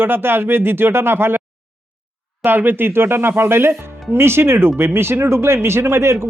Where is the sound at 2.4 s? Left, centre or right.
Right.